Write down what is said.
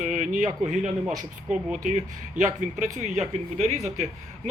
Ніякого гілля нема, щоб спробувати, як він працює, як він буде різати.